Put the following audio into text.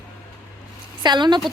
স্যালোনা।